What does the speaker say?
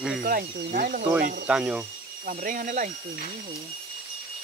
Ko la ingtui nai lo. Tui tan yo. Amreng ane la ingtui ni ho.